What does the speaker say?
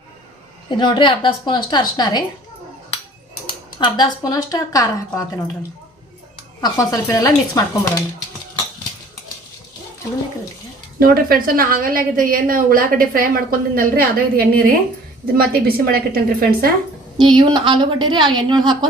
ಇದು ನೋಡ್ರಿ, ಅರ್ಧ ಸ್ಪೂನ್ ಅಷ್ಟು ಅರಿಶಿನ ರೀ, ಅರ್ಧ ಸ್ಪೂನ್ ಅಷ್ಟು ಖಾರ ಹಾಕೊಳತ್ತೆ ನೋಡ್ರಿ. ಹಾಕೊಂಡು ಸ್ವಲ್ಪ ಏನೆಲ್ಲ ಮಿಕ್ಸ್ ಮಾಡ್ಕೊಂಬಿಡೋಣ. ನೋಡ್ರಿ ಫ್ರೆಂಡ್ಸ್, ನಾ ಆಗಲ್ಲಾಗಿದ್ದ ಏನು ಉಳ್ಳಾಗಡ್ಡೆ ಫ್ರೈ ಮಾಡ್ಕೊಂಡಿದ್ನಲ್ರಿ, ಅದೇ ಇದು ಎಣ್ಣೆ ರೀ. ಇದು ಮತ್ತೆ ಬಿಸಿ ಮಾಡಕ್ಕೆ ರೀ ಫ್ರೆಂಡ್ಸ. ಈಗ ಇವನ್ನ ಆಲೂಗಡ್ಡೆ ರೀ ಆ ಎಣ್ಣೆ ಒಳಗೆ ಹಾಕೊಂಡು.